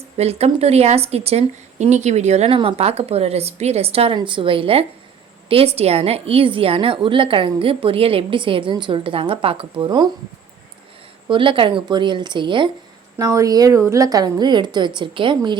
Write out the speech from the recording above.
Welcome to Riyas kitchen. இன்றைக்கி வீடியோவில் நம்ம பார்க்க போகிற ரெசிபி ரெஸ்டாரண்ட் சுவையில் டேஸ்டியான ஈஸியான உருளைக்கிழங்கு பொரியல் எப்படி செய்கிறதுன்னு சொல்லிட்டு தாங்க பார்க்க போகிறோம். உருளைக்கிழங்கு பொரியல் செய்ய நான் ஒரு 7 உருளைக்கிழங்கு எடுத்து வச்சுருக்கேன்.